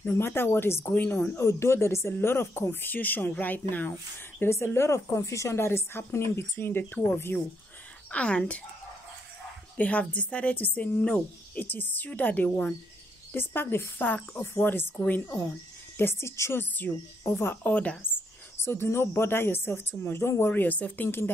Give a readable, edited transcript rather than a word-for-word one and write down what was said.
No matter what is going on, although there is a lot of confusion right now, there is a lot of confusion that is happening between the two of you, and they have decided to say no, it is you that they want. Despite the fact of what is going on, they still chose you over others. So do not bother yourself too much. Don't worry yourself thinking that.